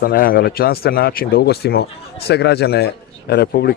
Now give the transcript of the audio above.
Na jedan veličanstven način da ugostimo sve građane Republike.